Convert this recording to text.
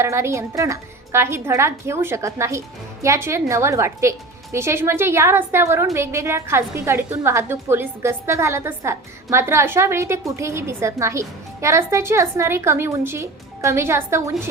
करणारी यंत्रणा काही धडा घेऊ शकत नाही याचे नवल वाटते. विशेष म्हणजे या रस्त्यावरून वेगवेगळ्या खासगी गाडीतून वाहतूक पोलीस गस्त घालत असतात, मात्र अशा वेळी ते कुठेही दिसत नाही. या रस्त्याची असणारी कमी उंची, कमी जास्त उंची.